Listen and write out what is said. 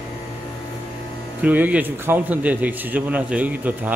그리고 여기가 지금 카운터인데 되게 지저분하죠. 여기도 다.